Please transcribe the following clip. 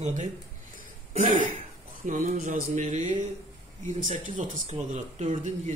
Kuxnadır. Kuxnanın razmeri 28-30 kvadrat, 4-ün.